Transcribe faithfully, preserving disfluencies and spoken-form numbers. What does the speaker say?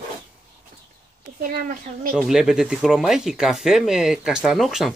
Και θέλω να μας ορμήξει. Το βλέπετε τι χρώμα έχει, καφέ με καστανόξανθο.